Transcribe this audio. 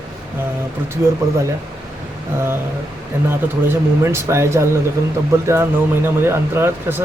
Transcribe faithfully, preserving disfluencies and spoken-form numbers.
अ, पृथ्वीवर परत आल्या. अ, त्यांना आता थोड्याशा मुवमेंट्स पायाच्या आल्या नव्हत्या, कारण तब्बल त्या नऊ महिन्यामध्ये अंतराळात कसं.